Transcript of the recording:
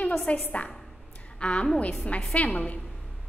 Você está? I'm with my family.